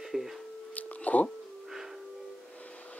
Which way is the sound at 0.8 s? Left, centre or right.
Left.